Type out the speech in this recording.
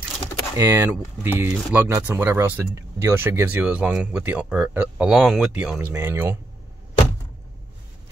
And the lug nuts and whatever else the dealership gives you along with the owner's manual.